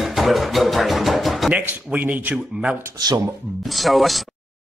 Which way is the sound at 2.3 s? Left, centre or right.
Right.